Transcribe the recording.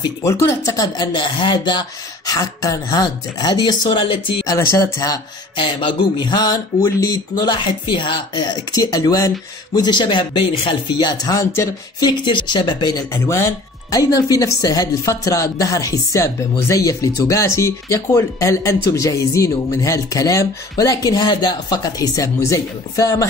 والكل أعتقد أن هذا حقا هانتر. هذه الصورة التي نشرتها ماغومي هان، واللي نلاحظ فيها كثير ألوان متشابهة بين خلفيات هانتر، في كثير شبه بين الألوان. أيضا في نفس هذه الفترة ظهر حساب مزيف لتوغاشي يقول هل أنتم جاهزين من هذا الكلام، ولكن هذا فقط حساب مزيف. فما.